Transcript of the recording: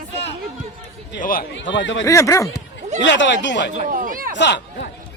Давай, давай, давай. Прям, прям. Илья, давай, думай. Сам.